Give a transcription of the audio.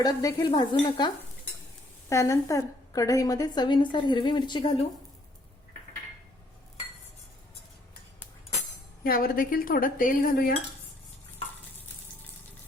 कडक देखील भाजू नका. त्यानंतर कढईमध्ये चवीनुसार हिरवी मिरची घालू. यावर देखील थोडं तेल घालूया.